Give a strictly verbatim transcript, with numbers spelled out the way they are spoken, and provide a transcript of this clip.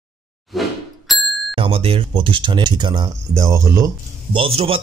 আমাদের প্রতিষ্ঠানের ঠিকানা দেওয়া হলো বজ্রপাত।